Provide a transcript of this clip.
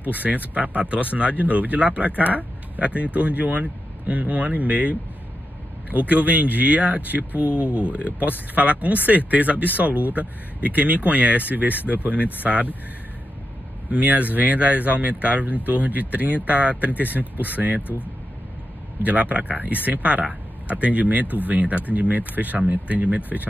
Para patrocinar de novo. De lá para cá, já tem em torno de um ano e meio. O que eu vendia, tipo, eu posso falar com certeza absoluta, e quem me conhece e vê esse depoimento sabe, minhas vendas aumentaram em torno de 30 a 35% de lá para cá, e sem parar. Atendimento, venda, atendimento, fechamento, atendimento, fechamento.